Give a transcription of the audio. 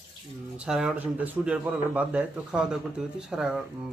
11:30টার সময় ছুটি হওয়ার পর বাদ দেয়। তো খাওয়া দাওয়া করতে করতে সাড়ে